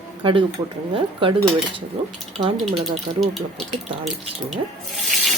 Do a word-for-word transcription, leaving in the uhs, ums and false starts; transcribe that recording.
கடுகு போட்டுருங்க. கடுகு வெடித்ததும் காஞ்ச மிளகாய், கருவேப்பிலை போட்டு தாளிச்சிடுங்க.